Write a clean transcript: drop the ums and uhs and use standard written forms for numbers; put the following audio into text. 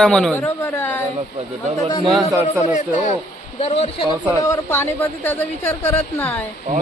म्हणून. बरोबर आहे. दरवर्षी हीच अडचण असते हो. दरवर्षी पुलावर पाणी भरते, त्याचा विचार करत नाही.